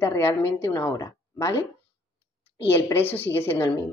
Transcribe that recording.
Realmente una hora, ¿vale? Y el precio sigue siendo el mismo.